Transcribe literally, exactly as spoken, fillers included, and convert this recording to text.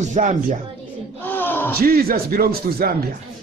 Zambia. Jesus belongs to Zambia.